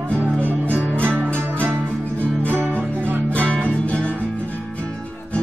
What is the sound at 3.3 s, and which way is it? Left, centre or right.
Music, left.